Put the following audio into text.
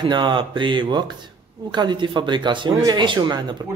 حنا prix وقت و qualité fabrication ويعيشوا معنا.